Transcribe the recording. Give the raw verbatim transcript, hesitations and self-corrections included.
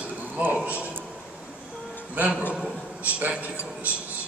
The most memorable spectacle.